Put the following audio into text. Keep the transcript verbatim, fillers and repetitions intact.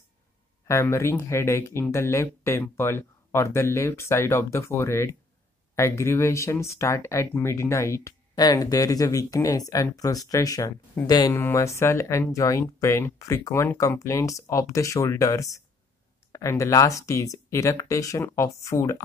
Hammering headache in the left temple or the left side of the forehead, aggravation start at midnight, and there is a weakness and prostration. Then muscle and joint pain, frequent complaints of the shoulders, and the last is eructation of food.